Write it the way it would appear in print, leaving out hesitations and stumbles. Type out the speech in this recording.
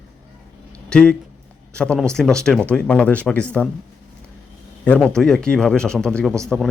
ঠিক 57 মুসলিম রাষ্ট্রের মতোই বাংলাদেশ, পাকিস্তান এর মতোই একইভাবে শাসনতান্ত্রিক ব্যবস্থাপনা।